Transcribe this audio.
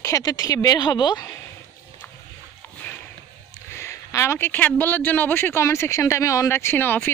ক্ষেতের থেকে বের হব। আর আমাকে খ্যাত বলার জন্য অবশ্যই কমেন্ট সেকশনটা আমি অন রাখছি না, অফই।